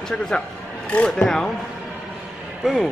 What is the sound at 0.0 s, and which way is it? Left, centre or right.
A man's voice, centre.